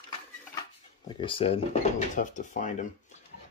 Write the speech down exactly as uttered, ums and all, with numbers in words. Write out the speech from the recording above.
Like I said, a little tough to find them.